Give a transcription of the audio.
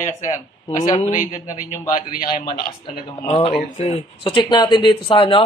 Sir. Kasi upgraded na rin yung battery niya kaya malakas talaga humatak yan, sir. Okay. So check natin dito sa ano.